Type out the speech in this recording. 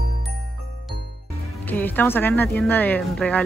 Que estamos acá en una tienda de regalos.